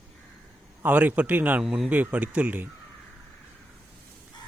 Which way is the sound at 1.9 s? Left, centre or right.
Centre.